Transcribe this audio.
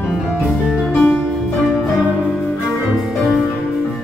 (no speech)